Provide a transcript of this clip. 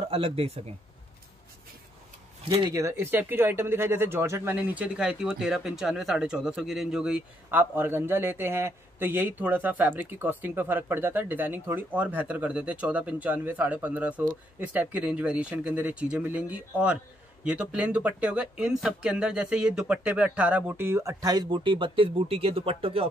अलग दे सकें। ये देखिए सर, इस टाइप की जो आइटम दिखाई, जैसे जॉर्जेट मैंने नीचे दिखाई थी वो 1395 1450 की रेंज हो गई। आप ऑर्गेंजा लेते हैं तो यही थोड़ा सा फैब्रिक की कॉस्टिंग पे फर्क पड़ जाता है, डिजाइनिंग थोड़ी और बेहतर कर देते हैं। 1495 1550 इस टाइप की रेंज वेरिएशन के अंदर ये चीजें मिलेंगी। और ये तो प्लेन दुपट्टे हो गए, इन सब के अंदर जैसे ये दुपट्टे पे 18 बूटी, 28 बूटी, 32 बूटी के दुपट्टों के।